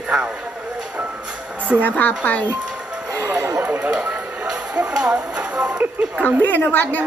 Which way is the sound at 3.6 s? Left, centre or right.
Right.